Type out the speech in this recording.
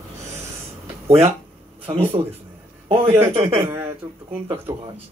おや、寂しそうですね。あ、いや、ちょっとね、ちょっとコンタクトが。